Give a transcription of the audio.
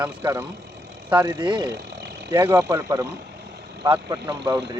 నమస్కారం సార్, ఇది కే గోపాలపురం పాతపట్నం బౌండరీ.